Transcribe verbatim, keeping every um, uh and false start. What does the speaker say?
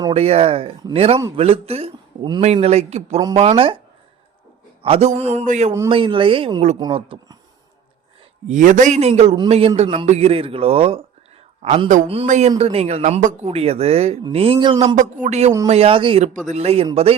அதனுடைய நிறம் வெளுத்து உண்மை நிலைக்கு புறம்பான அது உன்னுடைய உண்மை நிலையை உங்களுக்கு உணர்த்தும். எதை நீங்கள் உண்மை என்று நம்புகிறீர்களோ அந்த உண்மை என்று நீங்கள் நம்பக்கூடியது நீங்கள் நம்பக்கூடிய உண்மையாக இருப்பதில்லை என்பதை.